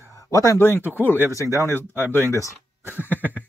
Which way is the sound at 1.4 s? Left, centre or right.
Right.